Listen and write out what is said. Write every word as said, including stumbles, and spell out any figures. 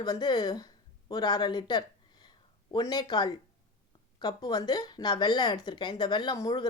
வந்து ஒரு அரை லிட்டர், ஒன்றே கால் கப்பு வந்து நான் வெல்லம் எடுத்திருக்கேன். இந்த வெல்லம் முழுகிற.